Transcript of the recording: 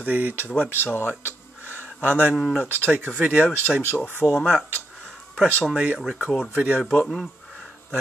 To the website. And then to take a video, same sort of format, press on the record video button.